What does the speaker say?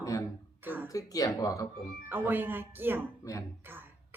แม่น ค่ะ คือเกลี้ยงออกครับผม เอาไว้ยังไงเกลี้ยง แม่น ค่ะ